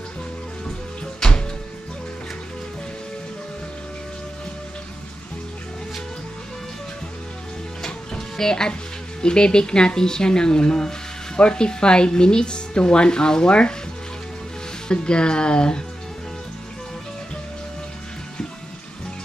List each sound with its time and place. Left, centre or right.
8.1 s music: centre
9.2 s speech: left
14.9 s speech: left